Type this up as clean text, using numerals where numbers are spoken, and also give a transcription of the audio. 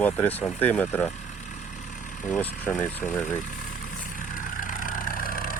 2-3 сантиметра. І ось пшениця лежить.